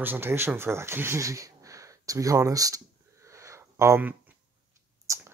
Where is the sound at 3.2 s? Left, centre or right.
Right.